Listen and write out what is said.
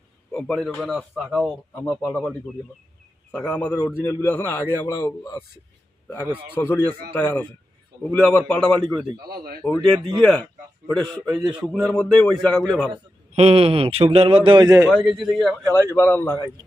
কোম্পানির ওখানে চাকাও আমরা পাল্টাপাল্টি করি। আবার চাকা আমাদের অরিজিনালগুলো আছে না, আগে আমরা আগে সলসলিয়া টায়ার আছে, ওগুলো আবার পাল্টাপাল্টি করে দিই। ওইটা দিয়ে ওইটা এই যে শুকনোর মধ্যে ওই চাকাগুলো ভালো। হুম হুম হুম শুকনোর মধ্যে ওই যে হয়ে গেছি দেখি এবার আর লাগাই।